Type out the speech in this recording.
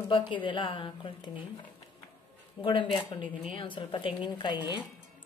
ರುಬ್ಬಕ್ಕಿದೆಲ್ಲ ಹಾಕ್ಕೊಳ್ತೀನಿ. ಗೋಡಂಬಿ ಹಾಕ್ಕೊಂಡಿದ್ದೀನಿ, ಒಂದು ಸ್ವಲ್ಪ ತೆಂಗಿನಕಾಯಿ.